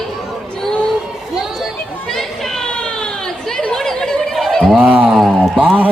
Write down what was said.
2, 1, start. ಓಡಿ ಓಡಿ ಓಡಿ.